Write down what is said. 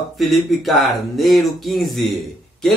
Felipe Carneiro 15. Que